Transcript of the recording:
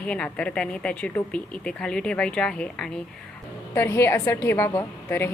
ना, तर त्यांनी त्याची टोपी इथे खाली ठेवायची आहे आणि तर हे असं ठेवावं. तर.